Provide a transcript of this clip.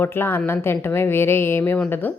పూట్ల అన్నం తినటమే, వేరే ఏమీ ఉండదు.